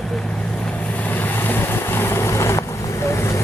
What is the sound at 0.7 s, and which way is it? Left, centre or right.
Vehicle, left.